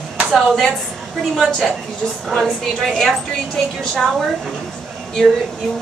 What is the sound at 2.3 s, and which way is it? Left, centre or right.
Speech, centre.